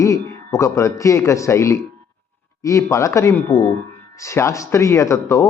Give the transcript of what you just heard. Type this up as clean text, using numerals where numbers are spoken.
ఒక ప్రత్యేక శైలి. ఈ పలకరింపు శాస్త్రీయతతో.